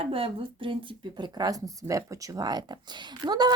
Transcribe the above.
Ви, в принципі, прекрасно себе почуваєте. Ну, давай.